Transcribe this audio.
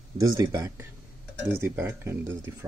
This is the back, this is the back, and this is the front.